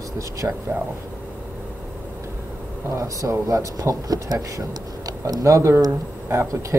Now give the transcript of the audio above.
This check valve. So that's pump protection. Another application.